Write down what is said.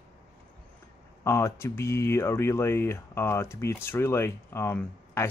To be a relay, to be its relay.